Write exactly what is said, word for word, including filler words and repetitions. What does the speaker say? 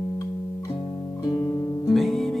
Maybe.